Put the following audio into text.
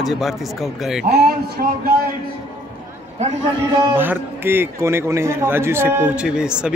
Bharatiya scout guide Bharat के कोने कोने राज्यों से पहुंचे हुए सभी।